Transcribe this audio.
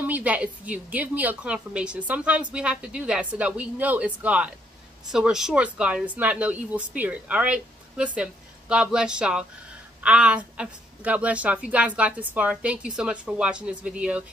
Me that it's you. Give me a confirmation. Sometimes we have to do that so that we know it's God. So we're sure it's God and it's not no evil spirit. All right? Listen, God bless y'all. God bless y'all. If you guys got this far, thank you so much for watching this video.